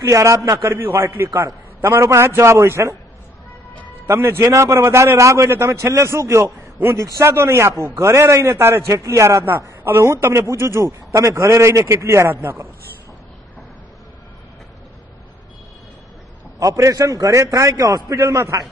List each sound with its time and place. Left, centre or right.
0.0 s a man's voice: right
4.1 s a man's voice: right
16.5 s a man's voice: right